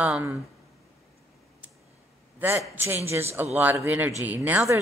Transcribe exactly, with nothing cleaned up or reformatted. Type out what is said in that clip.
Um, that changes a lot of energy. Now there's